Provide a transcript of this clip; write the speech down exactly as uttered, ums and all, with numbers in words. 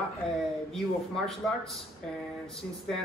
uh, view of martial arts, and since then.